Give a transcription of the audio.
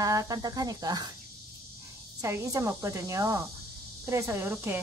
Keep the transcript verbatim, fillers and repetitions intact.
깜빡깜빡하니까 잘 잊어먹거든요. 그래서 이렇게.